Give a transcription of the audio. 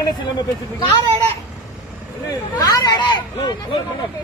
இல்லாம பேசிட்டு இருக்கீங்க. கார் எடு, கார் எடு. Hello, hello madam.